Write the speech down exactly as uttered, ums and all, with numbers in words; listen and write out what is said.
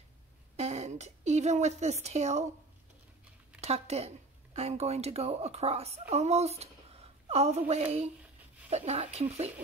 And even with this tail tucked in, I'm going to go across almost all the way, but not completely.